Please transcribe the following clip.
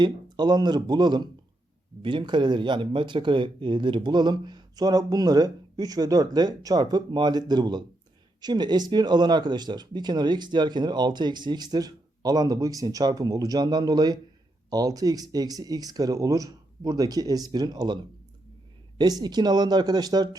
Alanları bulalım. Birim kareleri yani metrekareleri bulalım. Sonra bunları 3 ve 4 ile çarpıp maliyetleri bulalım. Şimdi S1'in alanı arkadaşlar, bir kenarı x, diğer kenarı 6 eksi x'tir. Alanda bu x'in çarpımı olacağından dolayı 6x eksi x kare olur. Buradaki S1'in alanı. S2'nin alanı da arkadaşlar.